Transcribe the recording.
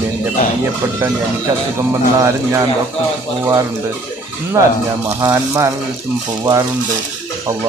എന്റെ പ്രിയപ്പെട്ട, എനിക്ക് അസുഖം വന്നാലും ഞാൻ ഡോക്ടർക്ക് പോവാറുണ്ട്. എന്നാലും ഞാൻ മഹാന്മാരുടെ അടുത്തും പോവാറുണ്ട്.